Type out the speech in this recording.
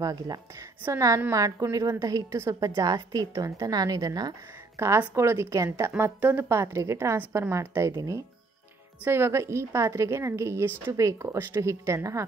ಪರವಾಗಿಲ್ಲ. ಸೊ ನಾನು ಮಾಡ್ಕೊಂಡಿರುವಂಥ ಹಿಟ್ಟು ಸ್ವಲ್ಪ ಜಾಸ್ತಿ ಇತ್ತು ಅಂತ ನಾನು ಇದನ್ನು ಕಾಸ್ಕೊಳ್ಳೋದಕ್ಕೆ ಅಂತ ಮತ್ತೊಂದು ಪಾತ್ರೆಗೆ ಟ್ರಾನ್ಸ್ಫರ್ ಮಾಡ್ತಾಯಿದ್ದೀನಿ. ಸೊ ಇವಾಗ ಈ ಪಾತ್ರೆಗೆ ನನಗೆ ಎಷ್ಟು ಬೇಕೋ ಅಷ್ಟು ಹಿಟ್ಟನ್ನು.